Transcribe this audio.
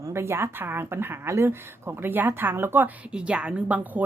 ระยะทางปัญหาเรื่องของระยะทางแล้วก็อีกอย่างหนึ่งบางคน